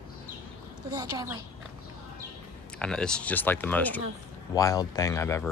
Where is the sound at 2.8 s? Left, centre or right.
Centre.